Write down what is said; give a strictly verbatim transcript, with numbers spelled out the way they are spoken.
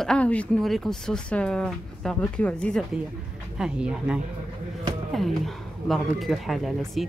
آه وجيت نوريكم ال sauce barbecue عزيزه عليا. ها هي هنايا، ها هي باربيكيو حلال سيدي.